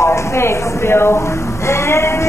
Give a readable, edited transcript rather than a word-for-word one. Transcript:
Thanks, Bill.